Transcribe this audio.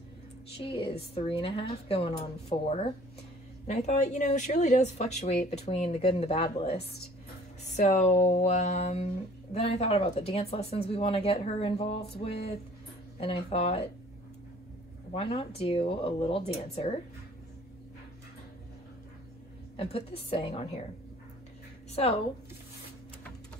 She is 3.5 going on 4. And I thought, you know, she really does fluctuate between the good and the bad list. So then I thought about the dance lessons we want to get her involved with. And I thought, why not do a little dancer and put this saying on here? So